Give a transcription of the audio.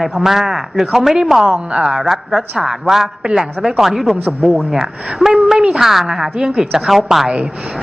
ในพม่า หรือเขาไม่ได้มองรัฐฉานว่าเป็นแหล่งทรัพยากรที่อุดมสมบูรณ์เนี่ยไม่มีทางอะค่ะที่อังกฤษจะเข้าไป